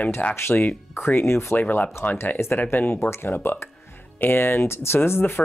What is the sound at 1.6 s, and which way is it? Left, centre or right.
Speech, left.